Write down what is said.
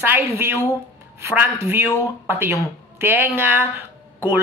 Side view, front view, pati yung tenga,